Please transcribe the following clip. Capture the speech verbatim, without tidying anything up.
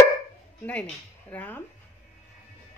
नहीं नहीं, राम।